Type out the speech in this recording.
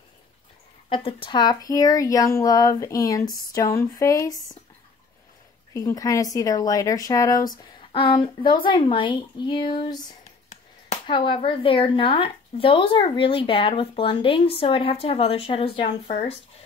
At the top here, Young Love and Stoneface. You can kind of see their lighter shadows. Those I might use. However, they're not, those are really bad with blending, so I'd have to have other shadows down first.